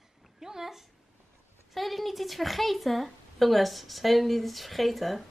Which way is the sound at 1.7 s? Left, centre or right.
Centre.